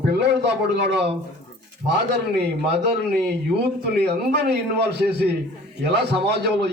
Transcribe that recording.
పిల్లలతో పాటు కూడా ఫాదర్ని, మదర్ని, యూత్ని అందరినీ ఇన్వాల్వ్ చేసి ఎలా సమాజంలో.